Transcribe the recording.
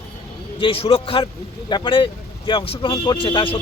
যে সুরক্ষার ব্যাপারে যে অংশগ্রহণ করছে তা।